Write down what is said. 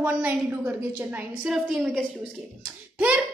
192 कर दिए चेन्नई ने, सिर्फ 3 विकेट्स लूज किए। फिर।